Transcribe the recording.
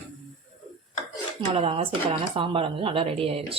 அவ்வளோதாங்க, சூப்பரான சாம்பார் வந்து நல்லா ரெடி ஆயிடுச்சு.